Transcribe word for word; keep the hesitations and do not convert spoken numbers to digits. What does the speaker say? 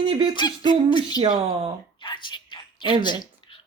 Bir kuş donmuş ya. Gerçekten. Evet.